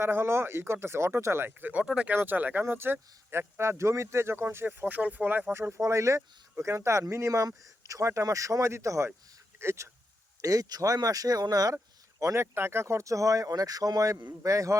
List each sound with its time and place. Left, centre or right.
0.0 s speech: right
1.5 s speech: right
1.8 s speech: centre
2.1 s speech: right
5.5 s speech: right
5.8 s speech: right
10.4 s speech: right
12.2 s speech: right
14.4 s speech: right